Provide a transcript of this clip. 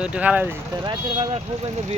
একটু খারাপ হয়েছে। তো রাতের বাজার খুব কিন্তু ভিড়।